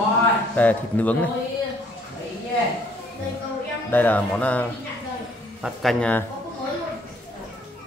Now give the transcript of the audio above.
Đây là thịt nướng này. Đây là món bát canh.